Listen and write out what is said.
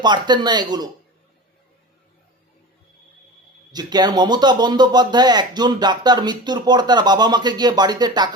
পারতেন না এগুলো। যে কেন মমতা বন্দ্যোপাধ্যায় একজন ডাক্তার মৃত্যুর পর তার বাবা মাকে গিয়ে বাড়িতে টাকা